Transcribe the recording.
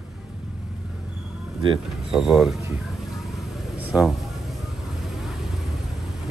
Gdzie te faworki są?